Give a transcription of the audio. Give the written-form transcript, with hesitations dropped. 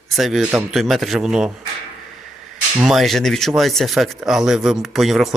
Зайвий там той метр вже воно майже не відчувається ефект, але ви повинні враховувати.